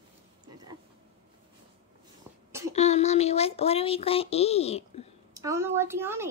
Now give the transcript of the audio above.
Okay. Mommy, what are we going to eat? I don't know what you want to